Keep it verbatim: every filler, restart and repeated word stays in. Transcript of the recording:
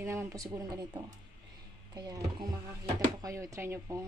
Hindi naman po siguro ganito. Kaya kung makakita po kayo, try nyo pong.